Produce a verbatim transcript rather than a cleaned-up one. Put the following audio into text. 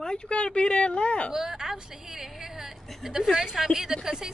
Why you gotta be that loud? Well, obviously he didn't hear her the first time either, cause he.